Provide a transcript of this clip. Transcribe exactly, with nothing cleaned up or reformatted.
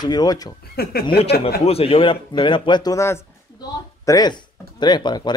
Subir ocho. Mucho me puse. Yo hubiera, me hubiera puesto unas Dos. tres. Tres para cuarenta.